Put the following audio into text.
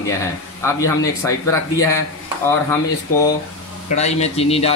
गया है। अब ये हमने एक साइड पर रख दिया है और हम इसको कढ़ाई में चीनी डाल।